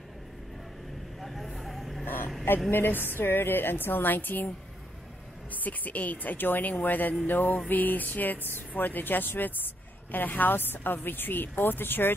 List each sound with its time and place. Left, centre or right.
1.2 s vehicle: centre
2.7 s speech: left
5.5 s speech: left